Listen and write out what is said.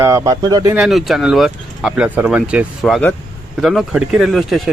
बातमी.in या न्यूज चॅनलवर आपल्या सर्वांचे स्वागत. मित्रांनो, खडकी रेल्वे स्टेशन.